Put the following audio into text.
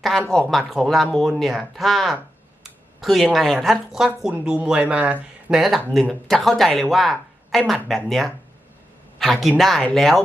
การออกหมัดของรามอนเนี่ยถ้า คือยังไงอ่ะถ้าคุณดูมวยมาในระดับหนึ่งจะเข้าใจเลยว่าไอ้หมัดแบบเนี้ย หากินได้แล้ว